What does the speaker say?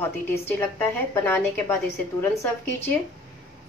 बहुत ही टेस्टी लगता है। बनाने के बाद इसे तुरंत सर्व कीजिए।